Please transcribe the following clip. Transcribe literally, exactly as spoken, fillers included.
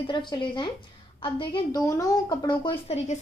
तरफ चले जाएं। अब देखें दोनों कपड़ों को इस तरीके से।